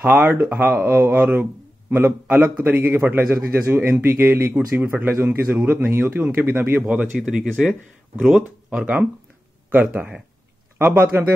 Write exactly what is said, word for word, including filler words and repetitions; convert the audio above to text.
Hard और मतलब अलग तरीके के फर्टिलाइजर की जैसे N P K, liquid seaweed fertiliser, उनकी ज़रूरत नहीं होती, उनके बिना भी ये बहुत अच्छी तरीके से ग्रोथ और काम करता है। अब बात करते हैं।